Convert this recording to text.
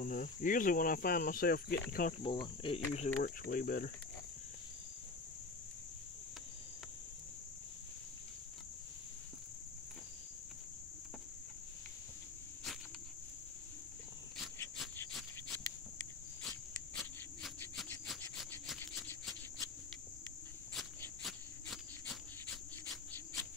Enough. Usually when I find myself getting comfortable, it usually works way better.